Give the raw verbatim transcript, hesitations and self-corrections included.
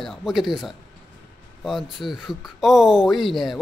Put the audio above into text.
な。もう一回やってください。 One, two, hook。おー、いいね。